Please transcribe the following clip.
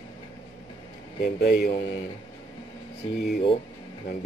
Siyempre, yung CEO ng